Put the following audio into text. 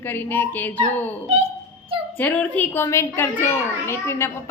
કરીને કહેજો, જરૂરથી કોમેન્ટ કરજો. નૈત્રીના પપ્પા.